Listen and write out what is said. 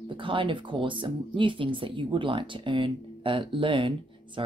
the kind of course and new things that you would like to learn.